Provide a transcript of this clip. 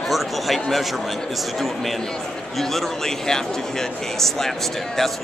Vertical height measurement is to do it manually. You literally have to hit a slapstick. That's